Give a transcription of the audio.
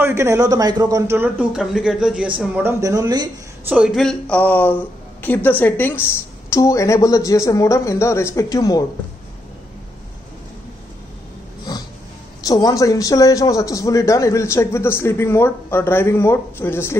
You can allow the microcontroller to communicate the GSM modem, then only so it will keep the settings to enable the GSM modem in the respective mode. So once the installation was successfully done, it will check with the sleeping mode or driving mode. So it is